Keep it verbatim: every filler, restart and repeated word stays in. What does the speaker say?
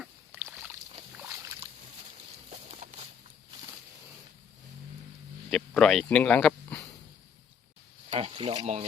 เรียบร้อยอีกหนึ่งหลังครับ อ่ะพี่น้องมอง